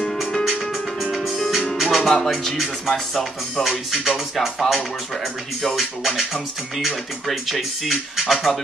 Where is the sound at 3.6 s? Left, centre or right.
Centre.